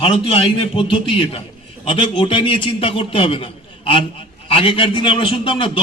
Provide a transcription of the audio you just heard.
ভারতীয় আইনের পদ্ধতি এটা, অতএব ওটা নিয়ে চিন্তা করতে হবে না। আর আগেকার দিনে আমরা শুনতাম না।